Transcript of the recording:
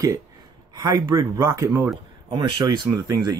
Hybrid rocket motor. I'm going to show you some of the things that